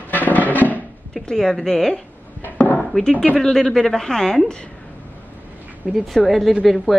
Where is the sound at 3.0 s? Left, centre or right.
Centre.